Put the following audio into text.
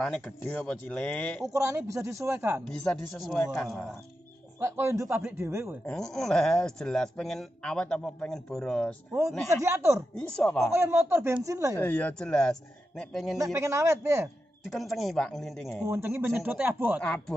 Ukurannya gede apa cilik? Ukurannya bisa disesuaikan. Bisa disesuaikan, Mas. Kayak koyo nduk pabrik dhewe kowe. Heeh lah, jelas pengen awet apa pengen boros. Oh, bisa diatur. Iso, Pak. Kok koyo motor bensin lah ya. Iya, jelas. Nek pengen Nek pengen awet piye? Dikencengi, Pak, nglintinge. Kencengi ben nyedote abot. Abot.